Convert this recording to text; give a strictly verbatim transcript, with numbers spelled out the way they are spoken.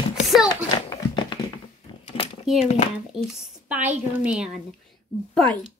So, here we have a Spider-Man bike.